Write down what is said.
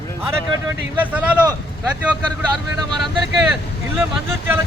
ఆ రకమైనటువంటి ఇళ్ల స్థలాలు ప్రతి ఒక్కరు కూడా అర్హులైన వారందరికీ ఇల్లు మంజూరు చేయాలని.